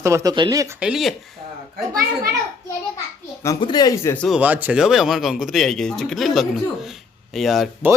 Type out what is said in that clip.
બસ્તો કરી લઈએ, ખાઈ લઈએ. કંકુતરી આવી છે, શું વાત છે! જો ભાઈ, અમારે કંકુતરી આવી ગઈ છે. કેટલી લગ્ન યાર, બહુ.